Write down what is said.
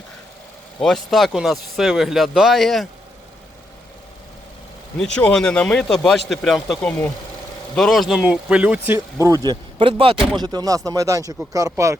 Ось так у нас все виглядає. Нічого не намито, бачите, прямо в такому дорожньому пилюці, бруді. Придбати можете у нас на майданчику Car Park.